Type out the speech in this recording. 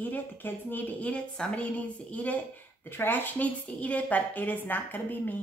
Eat it. The kids need to eat it. Somebody needs to eat it. The trash needs to eat it, but it is not going to be me.